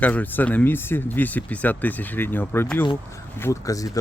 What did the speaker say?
Кажуть, все на місці, 250 тисяч ріднього пробігу, будка з.